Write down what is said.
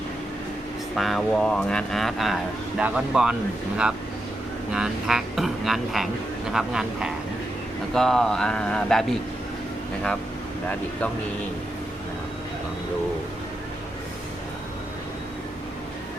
Star Wars งาน art Dragon Ball นะครับ งานแพ็ค งานแผงนะครับ งานแผง แล้วก็Bearbrick นะครับ Bearbrick ก็มีนะครับลองดู